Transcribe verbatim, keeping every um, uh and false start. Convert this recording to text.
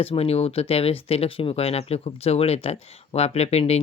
मणी ओवतो त्यावेळेस ते लक्ष्मी कॉईन आपले खूप जवळ येतात व आपल्या पेंडेंट.